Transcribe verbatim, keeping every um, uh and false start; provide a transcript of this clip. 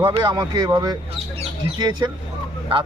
এভাবে আমাকে এভাবে জিতিয়েছেন।